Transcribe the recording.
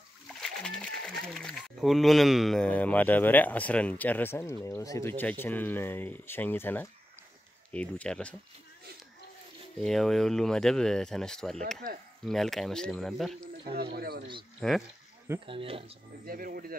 ሁሉንም ማዳበሪያ አስረን ጨርሰን ሴቶቻችንን ሸኝተናል። ሄዱ ጨርሰው ያው የሁሉ መደብ ተነስቶ አለቀ። የሚያልቅ አይመስልም ነበር።